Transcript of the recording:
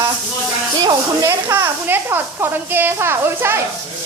นี่ของคุณเนทค่ะ คุณเนทถอดกางเกงค่ะโอ้ยไม่ใช่